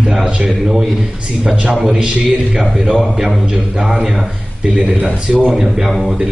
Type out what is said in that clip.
Cioè noi sì, facciamo ricerca, però abbiamo in Giordania delle relazioni, abbiamo delle